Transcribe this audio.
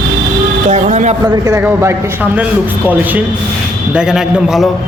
তো এখন আমি আপনাদেরকে দেখাবো বাইকটির সামনের লুকস কোয়ালিটি। দেখেন একদম ভালো।